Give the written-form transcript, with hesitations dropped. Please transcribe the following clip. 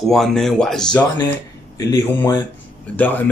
اخواننا واعزائنا اللي هم دائما.